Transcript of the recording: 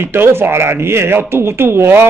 你得法了，你也要度度我啊。